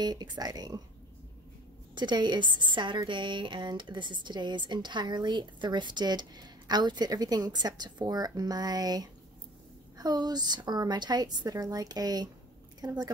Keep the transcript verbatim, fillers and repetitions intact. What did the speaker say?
Exciting. Today is Saturday, and this is today's entirely thrifted outfit. Everything except for my hose or my tights that are like a kind of like a